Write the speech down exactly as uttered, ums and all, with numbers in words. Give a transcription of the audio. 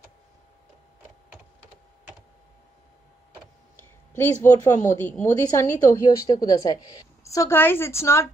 Please vote for Modi. Modi さんに投票してください。 So guys, it's not.